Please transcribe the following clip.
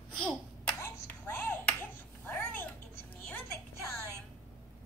Let's play. It's learning. It's music time.